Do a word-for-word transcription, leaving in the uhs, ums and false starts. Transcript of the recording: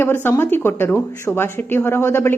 ಅವರು ಸಮ್ಮತಿ ಕೊಟ್ಟರು. ಶೋಭಾ ಶೆಟ್ಟಿ ಹೊರಹೋದ ಬಳಿಕ.